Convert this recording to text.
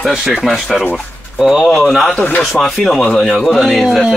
Tessék, mester úr! Ó, látod, most már finom az anyag, oda nézzetek.